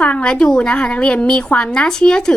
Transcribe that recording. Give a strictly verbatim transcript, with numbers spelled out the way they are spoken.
ฟังและดูนะคะ นักเรียนมีความน่าเชื่อถือ